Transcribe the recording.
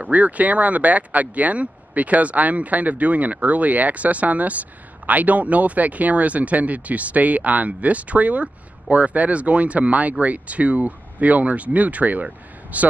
Rear camera on the back again, because I'm kind of doing an early access on this. I don't know if that camera is intended to stay on this trailer or if that is going to migrate to the owner's new trailer. So